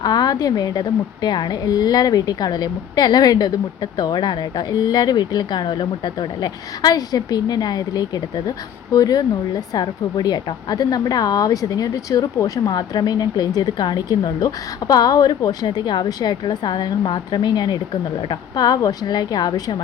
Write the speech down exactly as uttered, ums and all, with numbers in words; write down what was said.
ആദ്യം വേണ്ടത് മുട്ടയാണ്. എല്ലാവരുടെ വീട്ടിൽ കാണുമല്ലേ, മുട്ടയല്ല വേണ്ടത്, മുട്ടത്തോടാണ് കേട്ടോ. എല്ലാവരുടെ വീട്ടിലും കാണുമല്ലോ മുട്ടത്തോടല്ലേ. അതിനുശേഷം പിന്നെ ഞാൻ ഇതിലേക്ക് എടുത്തത് ഒരു നുള്ള് സർഫ് പൊടി കേട്ടോ. അത് നമ്മുടെ ആവശ്യത്തിന് ഒരു ചെറു പോർഷൻ മാത്രമേ ഞാൻ ക്ലീൻ ചെയ്ത് കാണിക്കുന്നുള്ളൂ. അപ്പോൾ ആ ഒരു പോർഷനത്തേക്ക് ആവശ്യമായിട്ടുള്ള സാധനങ്ങൾ മാത്രമേ ഞാൻ എടുക്കുന്നുള്ളൂ കേട്ടോ. അപ്പോൾ ആ പോർഷനിലേക്ക് ആവശ്യമായ.